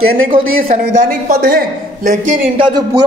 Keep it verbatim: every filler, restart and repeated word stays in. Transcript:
कहने को तो ये संवैधानिक पद है, लेकिन इनका जो पूरा।